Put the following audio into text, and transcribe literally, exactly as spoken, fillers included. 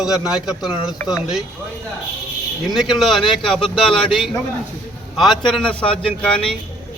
గారి నాయకత్వంలో నడుస్తోంది. ఎన్నికల్లో అనేక అబద్ధాలాడి ఆచరణ సాధ్యం కాని.